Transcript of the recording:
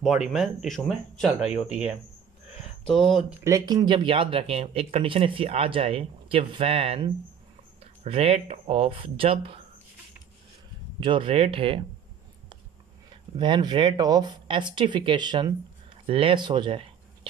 Body में, tissue में चल रही होती है। तो लेकिन जब याद रखें एक कंडीशन ऐसी आ जाए कि when rate of, जब जो रेट है, when rate of esterification less हो जाए।